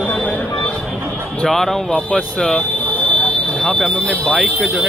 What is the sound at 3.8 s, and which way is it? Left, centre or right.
Speech, left.